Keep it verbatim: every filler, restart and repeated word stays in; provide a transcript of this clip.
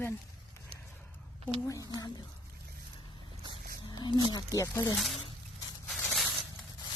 อน โอ้ยงามอยู่ ไม่อยากเปียกก็เลย